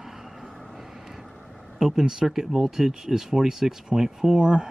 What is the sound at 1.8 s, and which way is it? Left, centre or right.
Speech, centre.